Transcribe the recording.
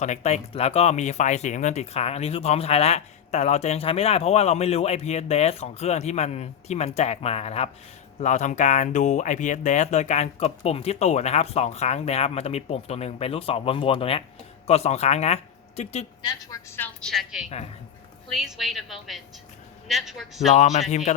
Connected แล้วก็มีไฟสีน้ำเงินติดค้าง อันนี้คือพร้อมใช้แล้ว แต่เราจะยังใช้ไม่ได้เพราะว่าเราไม่รู้ IP address ของเครื่องที่มันแจกมานะครับ เราทำการดู IP address โดยการกดปุ่มที่ตูดนะครับสองครั้งนะครับ มันจะมีปุ่มตัวหนึ่งเป็นลูกศรวนๆตรงเนี้ย กด 2 ครั้งนะ จึ๊กจึ๊ก Network self-checking. อ่า Please wait a moment. Network รอมันพิมพ์กระ